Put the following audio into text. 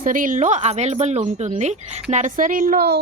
నర్సరీల్లో available ఉంటుంది. నర్సరీల్లో.